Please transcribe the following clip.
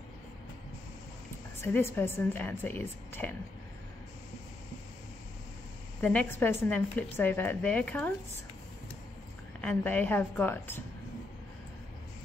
So this person's answer is 10. The next person then flips over their cards and they have got